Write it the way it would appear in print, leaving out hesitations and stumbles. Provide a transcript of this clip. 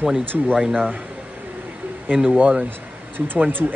22 right now in New Orleans. 2:22.